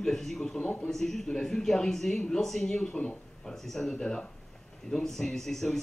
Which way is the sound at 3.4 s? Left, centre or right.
Centre.